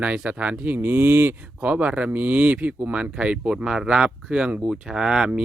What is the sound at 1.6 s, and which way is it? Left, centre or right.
Speech, right.